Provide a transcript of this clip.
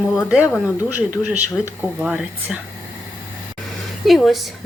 Молоде, воно дуже і дуже швидко вариться. І ось.